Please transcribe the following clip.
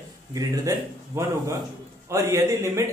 Greater than 1 होगा। और यदि लिमिट